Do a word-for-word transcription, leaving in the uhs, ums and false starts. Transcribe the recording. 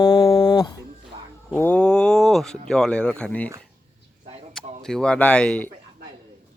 โอ้ สุดยอดเลยรถคันนี้ ถือว่าได้